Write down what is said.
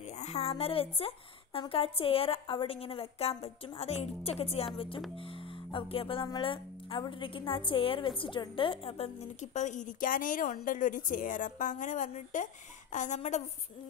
Hammer വെച്ച് നമുക്ക് ആ ചെയർ അവിടെ ഇങ്ങനെ വെക്കാൻ പറ്റും, അത് എഡിറ്റൊക്കെ ചെയ്യാൻ പറ്റും. ഓക്കെ, അപ്പോൾ നമ്മൾ അവിടെ ഇരിക്കുന്ന ആ ചെയർ വെച്ചിട്ടുണ്ട്. അപ്പം നിനക്കിപ്പോൾ ഇരിക്കാനേലും ഉണ്ടല്ലോ ഒരു ചെയർ. അപ്പം അങ്ങനെ പറഞ്ഞിട്ട് നമ്മുടെ.